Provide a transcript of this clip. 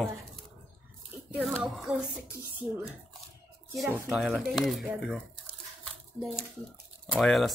Eu não alcanço aqui em cima. Tira soltar ela aqui, João. Olha ela.